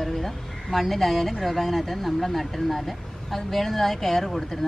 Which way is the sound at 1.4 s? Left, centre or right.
Centre.